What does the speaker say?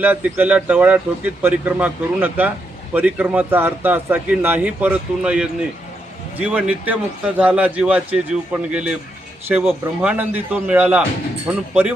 तिकल्या टवाळ्या ठोकीत परिक्रमा करू नका. परिक्रमाचा अर्थ असा की नाही परतून येणे. जीव नित्यमुक्त झाला, जीवाचे जीव पण गेले, शैव ब्रह्मानंदी तो मिळाला. म्हणून.